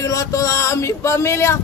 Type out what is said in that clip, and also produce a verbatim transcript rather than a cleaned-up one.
A toda mi familia.